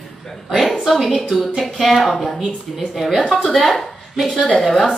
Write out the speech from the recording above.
Okay, so we need to take care of their needs in this area. Talk to them, make sure that they're well.